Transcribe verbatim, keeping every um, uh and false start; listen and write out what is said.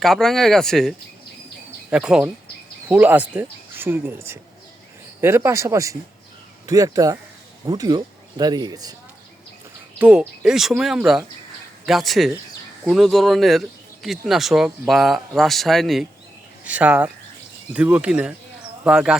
কাবরাঙ্গা গাছে এখন ফুল আসতে শুরু করেছে, এর পাশাপাশি দুই একটা গুটিও দাঁড়িয়ে গেছে। তো এই সময় আমরা গাছে কোনো ধরনের কীটনাশক বা রাসায়নিক সার দিব কিনা বা গাছ।